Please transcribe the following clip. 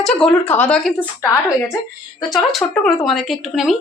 আচ্ছা, গোলুর খাওয়া দাওয়া কিন্তু স্টার্ট হয়ে গেছে। তো চলো ছোট্ট করে তোমাদেরকে একটুখানি আমি।